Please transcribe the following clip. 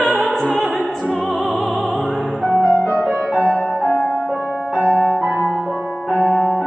Herzen treu.